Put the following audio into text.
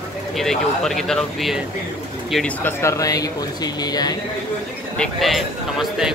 ये देखिए ऊपर की तरफ भी है। ये डिस्कस कर रहे हैं कि कौन सी ली जाए, देखते हैं, समझते हैं।